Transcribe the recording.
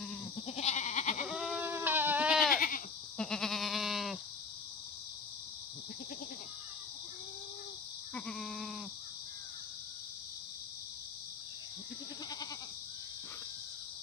(no speech)